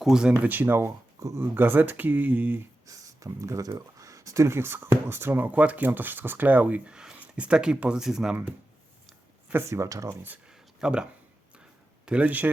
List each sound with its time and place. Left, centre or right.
0.0 s speech: centre
0.3 s speech: right
0.9 s speech: right
1.5 s speech: right
3.2 s speech: right
5.5 s speech: right; by 8.4 s centre
9.6 s speech: right
10.5 s a sound: centre
12.0 s speech: right